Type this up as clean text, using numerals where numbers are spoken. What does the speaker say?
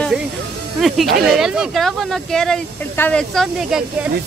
Sí. Que le dé el micrófono, quiere, el cabezón de que quiere.